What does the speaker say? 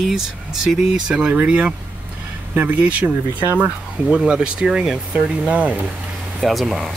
Keys, CD, satellite radio, navigation, rearview camera, wood and leather steering, and 39,000 miles.